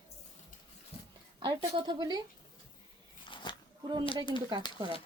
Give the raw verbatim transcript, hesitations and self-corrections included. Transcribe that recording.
আরেকটা কথা বলি, পুরো ওড়নাটাই কিন্তু কাজ করা।